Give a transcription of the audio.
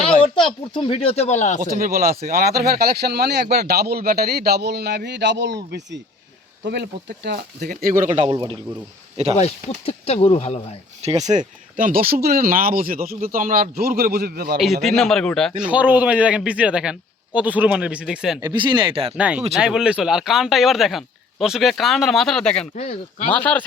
ওটা প্রথম ভিডিওতে বলা আছে। প্রথমে বলা আছে। আর আতর ভাইয়ের কালেকশন মানে একবার double battery, double নাভি, ডাবল বেশি। তবে প্রত্যেকটা দেখেন, এই গরু ডাবল বডির গরু এটা। ভাই, প্রত্যেকটা গরু ভালো ভাই। ঠিক আছে, কারণ দর্শকদের এটা না বোঝে, দর্শকদের তো আমরা আর জোর করে বুঝে দিতে পারবো না, এই যে 3 নম্বর গরুটা তিন নম্বর। সর্বপ্রথম এই যে দেখেন বিচিটা দেখেন, কত সরু মানের বিচি দেখছেন? বেশি না এটার খুবই নাই নাই ছোট। বললেই চলে। আর কানটা এবার দেখান দর্শকের, কান আর মাথাটা দেখেন, হ্যাঁ, মাথার।